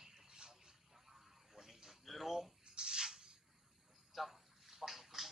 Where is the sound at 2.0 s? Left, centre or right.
Centre.